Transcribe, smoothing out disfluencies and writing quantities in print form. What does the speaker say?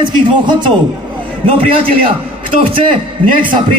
Dôchodcov. No priatelia, kto chce, nech sa